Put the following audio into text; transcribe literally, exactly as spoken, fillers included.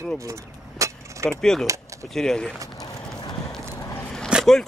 Пробуем. Торпеду потеряли. Сколько?